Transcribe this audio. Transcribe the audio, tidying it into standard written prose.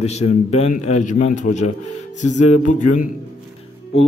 Kardeşlerim, ben Ercüment Hoca. Sizlere bugün